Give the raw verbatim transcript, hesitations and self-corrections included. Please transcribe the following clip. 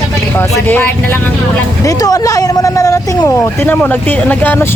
Oh, sige. Five na lang ang kulang. Dito, ang layo naman ang nararating mo. Tingnan mo, nagti, nag-ano.